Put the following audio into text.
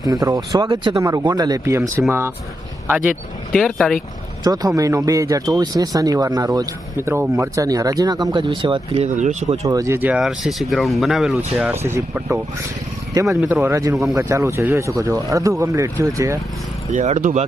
મિત્રો, સ્વાગત છે તમારું ગોંડલ એપીએમસીમાં. આજે 13 તારીખ, ચોથો મહિનો 2024ને શનિવારના રોજ મિત્રો, મરચાની હરાજીના કામકાજ વિશે વાત કરીએ તો જોઈ શકો છો, જે આરસીસી ગ્રાઉન્ડ બનાવેલું છે, આરસીસી પટ્ટો, તેમજ મિત્રો, હરાજીનું કામકાજ ચાલુ છે. જોઈ શકો છો, અડધું કમ્પ્લીટ થયું છે, જે અડધું બાકી.